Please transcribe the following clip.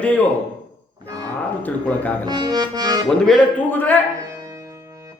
ಇದೆಯೋ ಯಾರು ತಿಳ್ಕೊಳಕ್ಕಾಗಲ್ಲ. ಒಂದು ವೇಳೆ ತೂಗಿದ್ರೆ.